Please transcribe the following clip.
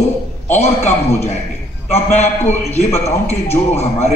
और कम हो जाएंगे। तो अब मैं आपको ये बताऊं कि जो हमारे